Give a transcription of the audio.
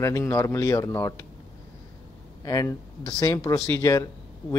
Running normally or not. And the same procedure we